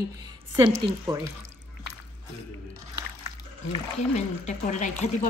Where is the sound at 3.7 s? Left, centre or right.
Left.